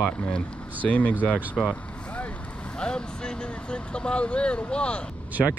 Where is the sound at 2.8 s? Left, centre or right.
Centre.